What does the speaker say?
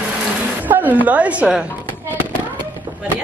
Halløjsa!